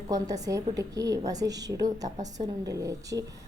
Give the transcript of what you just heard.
కొంతసేపటికి వశిష్ఠుడు తపస్సు నుండి లేచి.